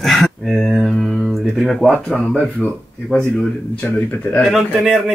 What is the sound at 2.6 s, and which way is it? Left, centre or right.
Speech, centre.